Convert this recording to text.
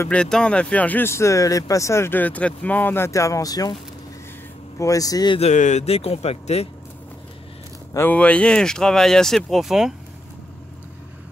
Blé tendre à faire juste les passages de traitement, d'intervention pour essayer de décompacter. Vous voyez, je travaille assez profond.